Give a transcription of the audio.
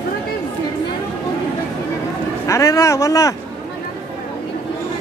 Arera, wala.